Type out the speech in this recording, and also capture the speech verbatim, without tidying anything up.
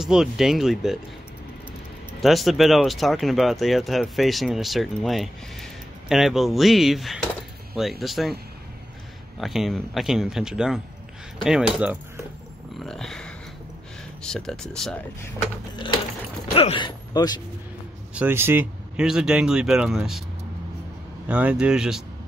Little dangly bit. That's the bit I was talking about that you have to have facing in a certain way. And I believe, like this thing, I can't even, I can't even pinch it down. Anyways though, I'm gonna set that to the side. Oh, so you see, here's the dangly bit on this. And all I do is just